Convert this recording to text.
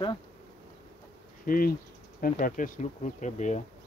Și pentru acest lucru trebuie